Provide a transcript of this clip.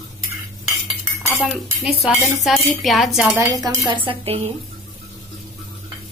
आप अपने स्वाद अनुसार भी प्याज ज़्यादा या कम कर सकते हैं।